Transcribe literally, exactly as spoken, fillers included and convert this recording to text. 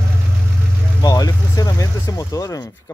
Bom, olha o funcionamento desse motor, fica